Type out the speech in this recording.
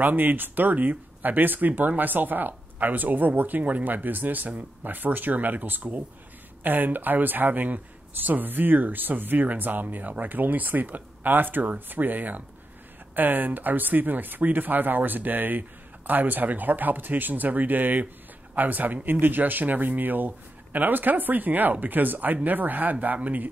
Around the age 30, I basically burned myself out. I was overworking running my business and my first year of medical school, and I was having severe, severe insomnia where I could only sleep after 3 a.m. And I was sleeping like 3 to 5 hours a day. I was having heart palpitations every day. I was having indigestion every meal. And I was kind of freaking out because I'd never had that many